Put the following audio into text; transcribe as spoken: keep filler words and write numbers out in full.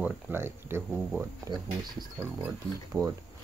Board, like the whole board, the whole system board, this board.